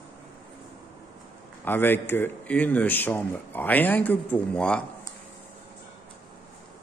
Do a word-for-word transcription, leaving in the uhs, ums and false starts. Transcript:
Avec une chambre rien que pour moi.